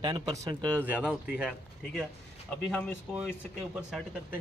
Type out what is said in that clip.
10% ज़्यादा होती है, ठीक है। अभी हम इसको इसके ऊपर सेट करते।